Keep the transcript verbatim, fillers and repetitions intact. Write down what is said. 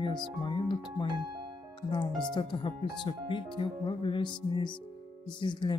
Yazmayı unutmayın. Kanalımızda daha birçok video bulabilirsiniz. Bizi izlemeyi.